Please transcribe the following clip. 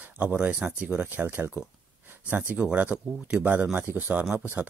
अब रह्यो साँच्चीको र ख्याल ख्यालको। साँच्चीको घोडा त ऊ त्यो बादलमाथिको सहरमा पो छ।